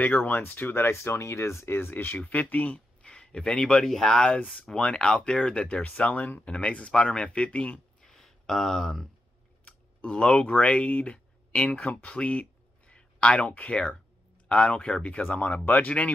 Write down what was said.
Bigger ones too that I still need is issue 50. If anybody has one out there that they're selling, an Amazing Spider-Man 50, low grade, incomplete, I don't care. I don't care because I'm on a budget anyway.